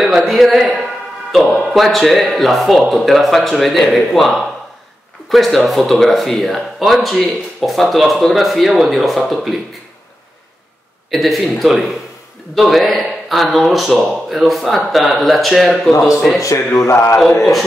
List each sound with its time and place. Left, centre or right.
0.0 s speech: centre
11.1 s speech: centre
16.3 s a sound: left
17.2 s speech: centre